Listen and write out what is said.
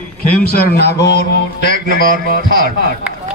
Khimsar Nagaur, tag number 3rd.